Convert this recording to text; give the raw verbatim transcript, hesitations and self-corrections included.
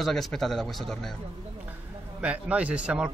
Cosa vi aspettate da questo torneo? Beh, noi se siamo al